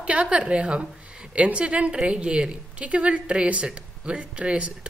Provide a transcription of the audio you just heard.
क्या कर रहे हैं हम, इंसिडेंट रे ये रही, ठीक है, will trace it.